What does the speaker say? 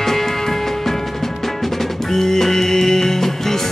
Bingkis.